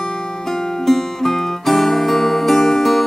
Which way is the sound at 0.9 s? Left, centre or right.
Centre.